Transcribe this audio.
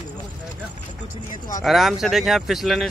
कुछ नहीं है, तू आराम से देखें आप, फिसलने।